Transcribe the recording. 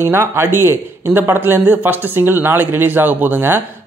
அடியே இந்த படத்துலேருந்து ஃபர்ஸ்ட் சிங்கிள் நாளைக்கு ரிலீஸ் ஆக போகுதுங்க.